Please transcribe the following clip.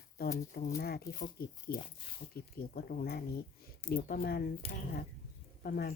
ตอนตรงหน้าที่เขาเก็บเกี่ยวเขาเก็บเกี่ยวก็ตรงหน้านี้ เดี๋ยวประมาณถ้า ประมาณ